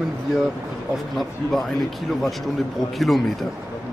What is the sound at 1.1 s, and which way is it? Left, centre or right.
Speech, centre.